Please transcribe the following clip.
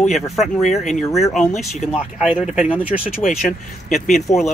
You have your front and rear and your rear only, so you can lock either depending on your situation. You have to be in 4 low.